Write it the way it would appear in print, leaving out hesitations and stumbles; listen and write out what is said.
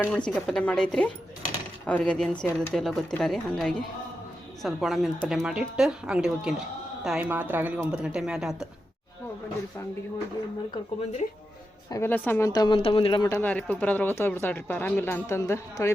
ಮೆಣಸಿನ್ಕಾಯಿ ಪಲ್ಯ ಮಾಡೈತ್ರಿ. ಅವ್ರಿಗೆ ಅದೇನು ಸೇರ್ತೈತಿ ಎಲ್ಲ ಗೊತ್ತಿಲ್ಲ ರೀ. ಹಾಗಾಗಿ ಸ್ವಲ್ಪ ಒಣ ಮೀನು ಪಲ್ಯ ಮಾಡಿಟ್ಟು ಅಂಗಡಿಗೆ ಹೋಗ್ತೀನಿ ರೀ. ತಾಯಿ ಮಾತ್ರ ಆಗಲಿ 9 ಗಂಟೆ ಮೇಲೆ ಆತು. ಹೋಗಿ ಬಂದಿರಪ್ಪ ಅಂಗಡಿಗೆ ಹೋಗಿ ಅಮ್ಮನ ಕರ್ಕೊಂಬಂದ್ರಿ. ಅವೆಲ್ಲ ಸಾಮಾನು ತಗೊಂಬಂದು ತಗೊಂಬಂದು ಇಡ ಮಟ ಅರಿಪ ಬರೋದ್ರೊಳಗೆ ತೊಗೊಬಿಡ್ತಾಳ್ರಿಪ್ಪ, ಆರಾಮಿಲ್ಲ ಅಂತಂದು ತೊಳಿ.